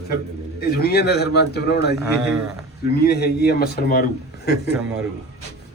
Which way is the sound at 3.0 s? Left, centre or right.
Left.